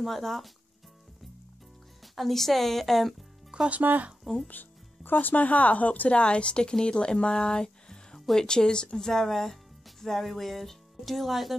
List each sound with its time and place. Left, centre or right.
0.0 s speech: centre
2.1 s speech: centre
3.8 s speech: right
4.2 s speech: centre
4.5 s speech: left; by 11.5 s centre